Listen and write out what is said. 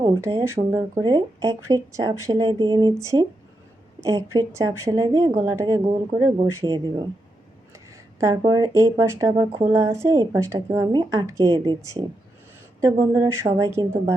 উল্টাইয়া সুন্দর করে 1 ফিট চাপ সেলাই দিয়ে নিচ্ছি। 1 ফিট চাপ সেলাই দিয়ে গলাটাকে গোল করে বসিয়ে দিব। তারপর এই পাশটা আবার খোলা আছে, এই পাশটাকেও আমি আটকিয়ে দিচ্ছি। তো বন্ধুরা, সবাই কিন্তু।